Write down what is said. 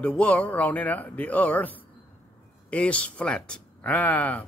The world เราเนี่ยนะ the earth is flat.